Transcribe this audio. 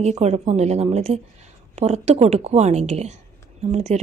കുഴപ്പമൊന്നുമില്ല. നമ്മളിത് പുറത്ത് കൊടുക്കുവാണെങ്കിൽ, നമ്മളിതൊരു